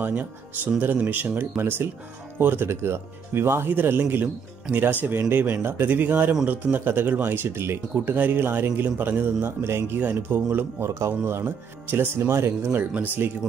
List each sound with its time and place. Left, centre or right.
0.0 s speech: centre